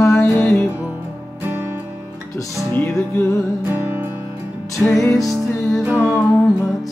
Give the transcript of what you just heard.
I able to see the good and taste it on my